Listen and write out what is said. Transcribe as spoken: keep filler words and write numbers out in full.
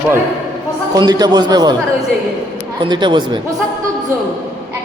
বল, কোন দিকটা বসবে বল, কোন দিকটা বসবে? পঁচাত্তর জন।